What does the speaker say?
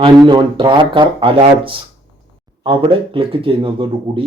Unknown tracker alerts. അവിടെ click ചെയ്യുന്നതോടുകൂടി.